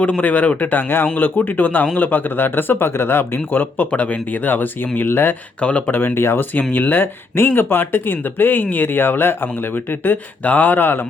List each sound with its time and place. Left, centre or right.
0.0 s speech: left
3.9 s speech: left
5.5 s speech: left
5.9 s speech: left
6.5 s speech: left
10.4 s speech: left